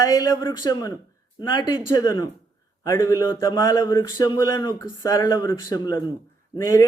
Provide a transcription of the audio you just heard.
వృక్షమును నాటించెదను. అడవిలో తమాల వృక్షములను, సరళ వృక్షములను, నేరేడు.